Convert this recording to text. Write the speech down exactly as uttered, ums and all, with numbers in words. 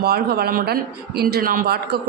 வாழ்க வளமுடன். இன்று நாம் பார்க்க.